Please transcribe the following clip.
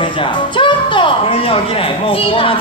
じゃあちょっとこれじゃ起きない。もうこうな。